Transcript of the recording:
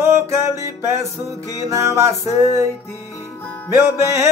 Boca lhe peço que não aceite, meu bem.